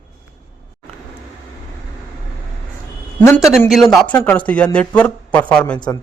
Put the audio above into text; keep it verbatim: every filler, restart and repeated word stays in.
ನಂತರ ನಿಮ್ಗೆ ಇಲ್ಲೊಂದು ಆಪ್ಷನ್ ಕಾಣಿಸ್ತಿದೆಯಾ, ನೆಟ್ವರ್ಕ್ ಪರ್ಫಾರ್ಮೆನ್ಸ್ ಅಂತ.